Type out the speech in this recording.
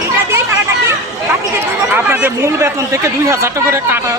এটা দিয়েই তারা নাকি বাকি যে 2 বছর আপনাদের মূল বেতন থেকে 2000 টাকা করে কাটা।